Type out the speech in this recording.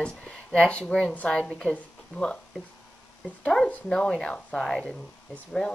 And actually, we're inside because, well, it started snowing outside, and it's